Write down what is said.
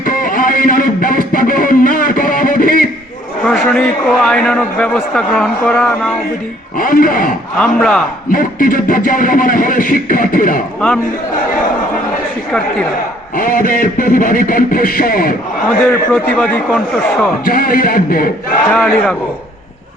আইনানুগ ব্যবস্থা গ্রহণ না করা অবধি, প্রশাসনিক ও আইনানুগ ব্যবস্থা গ্রহণ করা না অবধি আমরা আমরা মুক্তিযোদ্ধা জিয়াউর রহমানের হলের শিক্ষার্থীরা, শিক্ষার্থীরা আমাদের প্রতিবাদী কণ্ঠস্বর আমাদের প্রতিবাদী কণ্ঠস্বর জারি রাখবো। জারি রাখব।